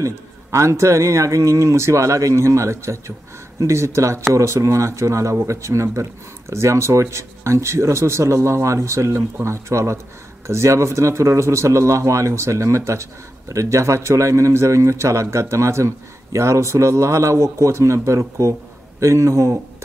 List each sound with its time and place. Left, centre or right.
0.0 s speech: right